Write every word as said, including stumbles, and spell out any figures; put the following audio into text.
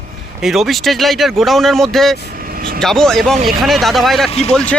এই রবি স্টেজ লাইটের গোডাউনের মধ্যে যাব এবং এখানে দাদাভাইরা কি বলছে।